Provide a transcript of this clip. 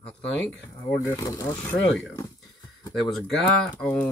I think. I ordered this from Australia. There was a guy on